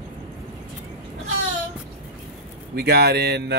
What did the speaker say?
Hello. We got in